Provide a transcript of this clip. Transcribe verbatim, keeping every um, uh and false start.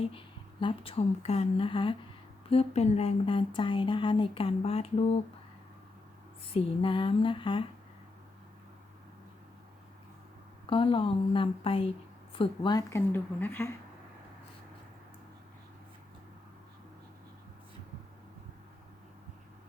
รับชมกันนะคะ เพื่อเป็นแรงบันดาลใจนะคะในการวาดรูป สีน้ำนะคะ ก็ลองนำไปฝึกวาดกันดูนะคะ